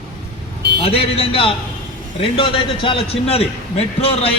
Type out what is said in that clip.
అదేవిధంగా రెండోదైతే చాలా చిన్నది, మెట్రో రైల్.